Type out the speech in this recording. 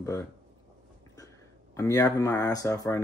But I'm yapping my ass off right